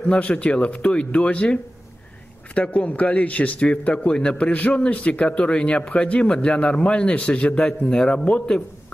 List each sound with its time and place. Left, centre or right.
0.0 s a man's voice: left